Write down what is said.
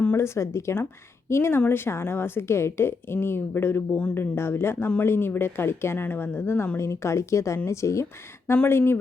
നമ്മൾ ശ്രദ്ധിക്കണം. ഇനി നമ്മൾ ഷാനവാസിക്കായിട്ട് ഇനി ഇവിടെ ഒരു ബോണ്ട് ഉണ്ടാവില്ല. നമ്മളിനി ഇവിടെ കളിക്കാനാണ് വന്നത്. നമ്മളിനി കളിക്കുക തന്നെ ചെയ്യും. നമ്മളിനി.